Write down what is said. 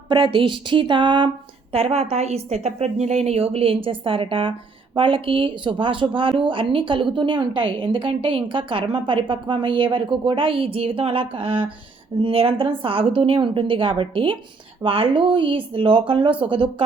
ప్రతిష్ఠిత. తర్వాత ఈ స్థితప్రజ్ఞులైన యోగులు ఏం చేస్తారట? వాళ్ళకి శుభాశుభాలు అన్నీ కలుగుతూనే ఉంటాయి. ఎందుకంటే ఇంకా కర్మ పరిపక్వమయ్యే వరకు కూడా ఈ జీవితం అలా నిరంతరం సాగుతూనే ఉంటుంది కాబట్టి వాళ్ళు ఈ లోకంలో సుఖదుఖ.